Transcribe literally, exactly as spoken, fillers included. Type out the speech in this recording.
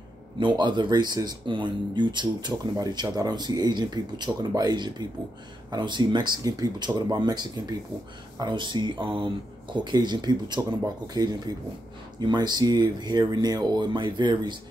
no other races on YouTube talking about each other. I don't see Asian people talking about Asian people. I don't see Mexican people talking about Mexican people. I don't see um, Caucasian people talking about Caucasian people. You might see it here and there, or it might vary.